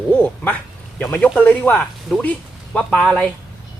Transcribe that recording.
มา เดี๋ยวมายกกันเลยดีกว่า ดูดิว่าปลาอะไร